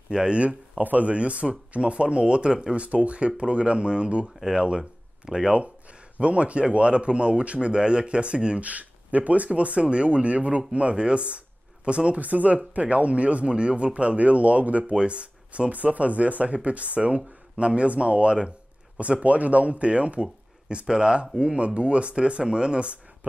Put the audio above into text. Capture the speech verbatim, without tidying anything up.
E aí, ao fazer isso, de uma forma ou outra, eu estou reprogramando ela. Legal? Vamos aqui agora para uma última ideia, que é a seguinte. Depois que você leu o livro uma vez, você não precisa pegar o mesmo livro para ler logo depois. Você não precisa fazer essa repetição na mesma hora. Você pode dar um tempo, esperar uma, duas, três semanas.